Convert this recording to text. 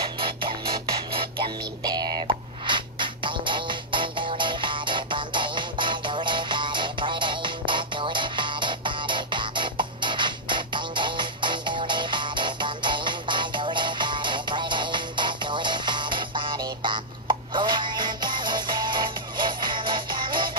Gummy, gummy, gummy bear. Oh, I'm a gummy bear. Yes, I'm a gummy.